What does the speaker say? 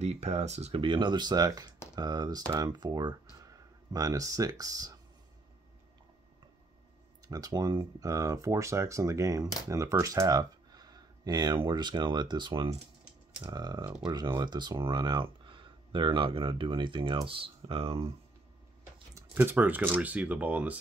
Deep pass is going to be another sack, this time for -6. That's 4 sacks in the game in the first half, and we're just going to let this one. We're just going to let this one run out. They're not going to do anything else. Pittsburgh's going to receive the ball in the